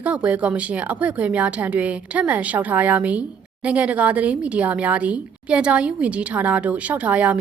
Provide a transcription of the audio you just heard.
ကောက်ပွဲကော်မရှင်အဖွဲ့ခွဲများထံတွင်ထပ်မံလျှောက်ထားရမည်။နိုင်ငံတကာသတင်းမီဒီယာများသည်ပြန်ကြားရေးဝန်ကြီးဌာနသို့လျှောက်ထားရမည်။